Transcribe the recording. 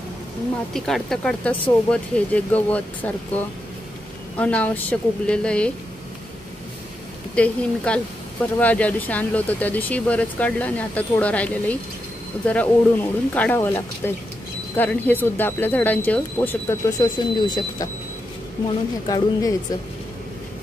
माती काढता काढता सोबत हे जे गवत सारखं अनावश्यक उगलेलं आहे तेही मी काल परवा ज्या दिवशी आणलं होतं त्या दिवशी बरंच काढलं आणि आता थोडं राहिलेलंही जरा ओढून ओढून काढावं लागतंय, कारण हे सुद्धा आपल्या झाडांचे पोषक तत्व शोषून घेऊ शकता, म्हणून हे काढून घ्यायचं.